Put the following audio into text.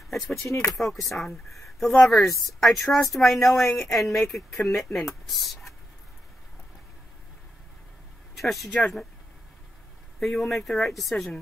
That's what you need to focus on. The Lovers. I trust my knowing and make a commitment. Trust your judgment that you will make the right decision.